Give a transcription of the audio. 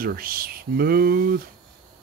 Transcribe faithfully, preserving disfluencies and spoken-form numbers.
Are smooth.